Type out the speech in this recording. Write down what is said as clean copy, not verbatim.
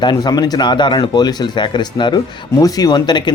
దానికి సంబంధించిన ఆధారాలను పోలీసులు సేకరిస్తున్నారు. మూసీ వంతెన కింద.